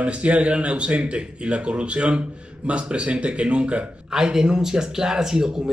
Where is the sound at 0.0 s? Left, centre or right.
Right.